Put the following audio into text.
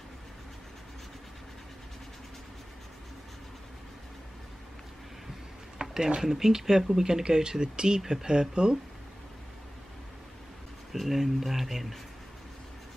Then from the pinky purple, we're going to go to the deeper purple. Blend that in.